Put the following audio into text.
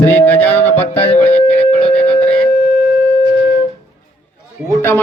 ಶ್ರೀ ಗಜಾನನ ಭಕ್ತಾದಿಗಳಿಗೆ ಕೇಳಿಕೊಳ್ಳುವುದೇನೆಂದರೆ, ಊಟ.